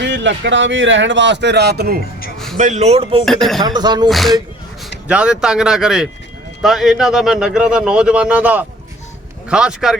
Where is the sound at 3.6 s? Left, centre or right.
Centre.